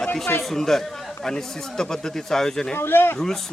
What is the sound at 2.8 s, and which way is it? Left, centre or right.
Speech, left.